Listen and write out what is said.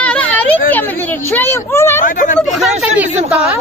Armiya mı verir? Kiləyə onların pulunu bu xalqa versin da.